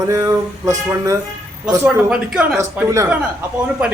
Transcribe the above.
അവന് +1. +1 പഠിക്കുകയാണ്. പ്ലസ് 2-ലാണ്. അപ്പോൾ അവന്.